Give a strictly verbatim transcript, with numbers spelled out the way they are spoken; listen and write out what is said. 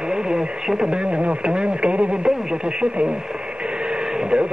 Radio ship abandoned off Ramsgate is a danger to shipping. Dover.